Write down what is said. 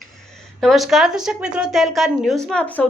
નમસ્કાર દર્શક મિત્રો, તહેલકા ન્યૂઝમાં આપ સૌ.